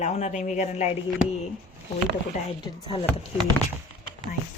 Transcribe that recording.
लावणार नाही मी, कारण लाईट गेली आहे. हो, इथं कुठे ॲडजस्ट झालं तर ठेवी, नाही.